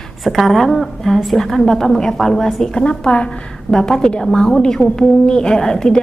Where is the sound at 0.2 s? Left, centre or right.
Centre.